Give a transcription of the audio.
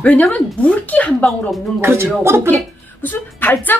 왜냐면 물기 한 방울 없는 거예요. 그렇죠. 뽀독뽀독. 거기에 무슨 발자국.